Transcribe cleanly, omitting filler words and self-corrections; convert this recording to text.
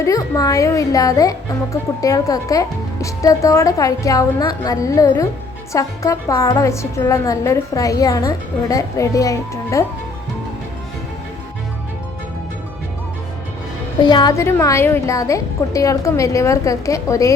ഒരു മായവും ഇല്ലാതെ നമുക്ക് കുട്ടികൾക്കൊക്കെ ഇഷ്ടത്തോടെ കഴിക്കാവുന്ന നല്ലൊരു ചക്ക പാട വെച്ചിട്ടുള്ള നല്ലൊരു ഫ്രൈ ആണ് ഇവിടെ റെഡി ആയിട്ടുണ്ട്. അപ്പോൾ യാതൊരു മായവും ഇല്ലാതെ കുട്ടികൾക്കും വലിയവർക്കൊക്കെ ഒരേ